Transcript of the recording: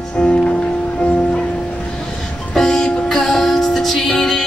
Paper cuts the cheating.